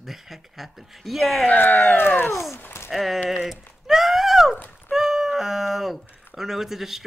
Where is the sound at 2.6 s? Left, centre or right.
Left.